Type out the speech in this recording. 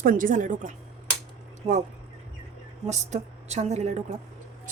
Spongy झाला dhokla. Wow, मस्त छान झालेला आहे ढोकळा.